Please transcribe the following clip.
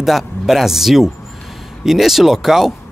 Brasil. E nesse local,